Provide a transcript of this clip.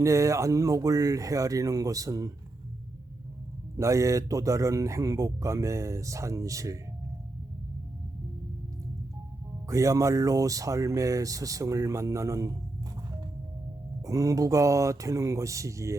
내 안목을 헤아리는 것은 나의 또 다른 행복감의 산실. 그야말로 삶의 스승을 만나는 공부가 되는 것이기에.